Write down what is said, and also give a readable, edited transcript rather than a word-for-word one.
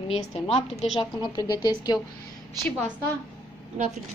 Este noapte deja când o pregătesc eu și va sta la frigider.